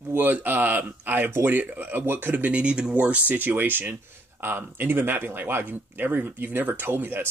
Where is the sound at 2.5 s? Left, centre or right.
Right.